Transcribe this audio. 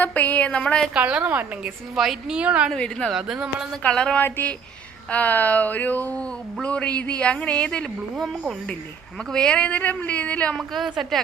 നമ്മുടെ കളർ മാറ്റണം case. White നിയോണാണ് വരുന്നത്. അത് നമ്മളൊന്ന് കളർ മാറ്റി ഒരു ബ്ലൂ രീതി, അങ്ങനെ ഏതെങ്കിലും ബ്ലൂ നമുക്ക് ഉണ്ടില്ലേ, നമുക്ക് വേറെ ഏതെങ്കിലും രീതിയിൽ നമുക്ക് സെറ്റ്.